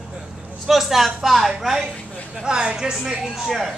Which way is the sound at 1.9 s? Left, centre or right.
Left.